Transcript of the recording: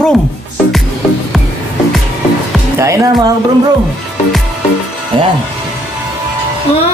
Brum. Kain na mga kabrum brum. Ayan.